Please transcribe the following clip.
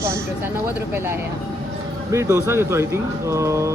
Sponge dosa 90 रुपयाला आहे हा. मी डोसा घेतो I think.